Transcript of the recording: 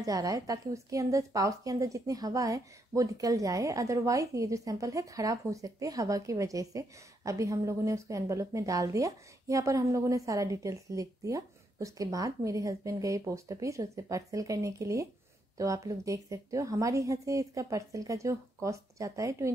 जा रहा है ताकि उसके अंदर पाउच के अंदर जितनी हवा है वो निकल जाए, अदरवाइज़ ये जो सैंपल है ख़राब हो सकते हैं हवा की वजह से। अभी हम लोगों ने उसको एनवेलप में डाल दिया। यहाँ पर हम लोगों ने सारा डिटेल्स लिख दिया। उसके बाद मेरे हस्बैंड गए पोस्ट ऑफिस उससे पार्सल करने के लिए। तो आप लोग देख सकते हो हमारे यहाँ से इसका पार्सल का जो कॉस्ट जाता है।